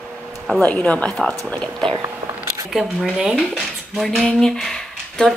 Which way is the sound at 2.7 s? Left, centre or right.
Centre.